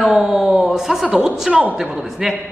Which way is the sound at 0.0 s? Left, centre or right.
Centre.